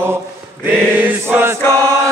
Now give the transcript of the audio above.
Biskoazh.